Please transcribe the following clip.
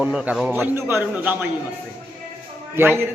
অন্য কারো? অন্য কারণে জামাই মারছে। কেউ?